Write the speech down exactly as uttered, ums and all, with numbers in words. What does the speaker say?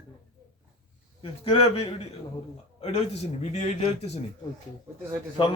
করে এটা হইতেছে নি ভিডিও, এটা হইতেছে নি। হইতেছে।